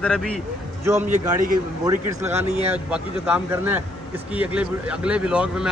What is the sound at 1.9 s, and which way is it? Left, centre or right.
Speech, centre.